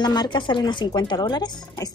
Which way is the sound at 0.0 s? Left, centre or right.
Centre.